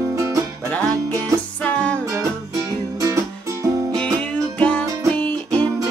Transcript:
But I guess I love you. You got me in.